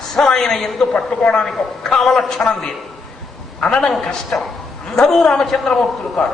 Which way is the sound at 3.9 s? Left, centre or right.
Centre.